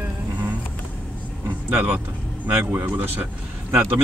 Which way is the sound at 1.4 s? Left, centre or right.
Right.